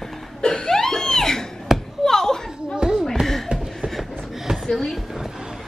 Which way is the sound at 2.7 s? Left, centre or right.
Right.